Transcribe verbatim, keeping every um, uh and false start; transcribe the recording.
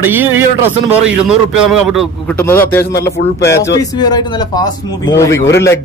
ഈ ഈ ഒരു ഡ്രസ്സിന് വേറെ ഇരുന്നൂറ് റുപ്യ നമുക്ക് അവിടെ കിട്ടുന്നത്. അത്യാവശ്യം നല്ല full patch. Office wear ആയിട്ട് നല്ല fast moving. Moving ഒരു.